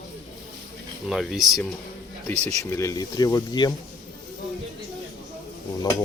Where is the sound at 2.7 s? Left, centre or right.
Centre.